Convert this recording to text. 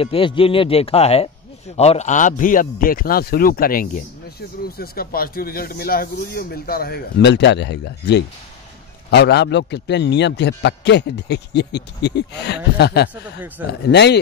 दीपेश जी ने देखा है और आप भी अब देखना शुरू करेंगे। निश्चित रूप से इसका पॉजिटिव रिजल्ट मिला है गुरुजी, और मिलता रहेगा। मिलता रहेगा जी। और आप लोग कितने नियम के पक्के हैं, देखिए कि नहीं।